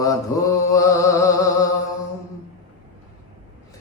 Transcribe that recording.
ধোয়া।